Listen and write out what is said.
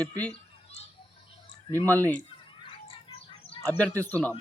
చెప్పి మిమ్మల్ని అభ్యర్థిస్తున్నాం.